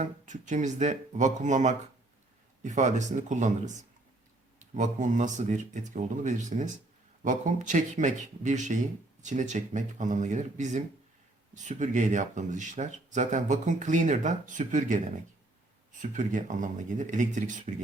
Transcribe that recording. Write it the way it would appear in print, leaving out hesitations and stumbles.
Türkçemizde vakumlamak ifadesini kullanırız. Vakumun nasıl bir etki olduğunu bilirsiniz. Vakum çekmek, bir şeyi içine çekmek anlamına gelir. Bizim süpürgeyle yaptığımız işler. Zaten vacuum cleaner da süpürge demek. Süpürge anlamına gelir. Elektrik süpürge.